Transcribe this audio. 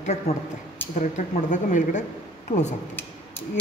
Retract ಮಾಡುತ್ತೆ. ಈ ಥರ ರಿಟ್ರಾಕ್ಟ್ ಮಾಡಿದಾಗ ಮೇಲ್ಗಡೆ ಕ್ಲೋಸ್ ಆಗುತ್ತೆ.